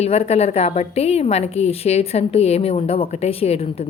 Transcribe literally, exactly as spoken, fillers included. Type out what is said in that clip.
Silver colour కాబట్టి మనకి shades అంటూ ఏమీ ఉండవు, ఒకటే షేడ్ ఉంటుంది.